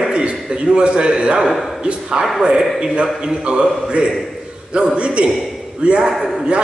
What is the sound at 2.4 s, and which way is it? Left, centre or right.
A man's voice, right.